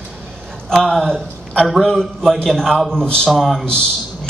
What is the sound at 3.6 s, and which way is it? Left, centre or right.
Speech, left.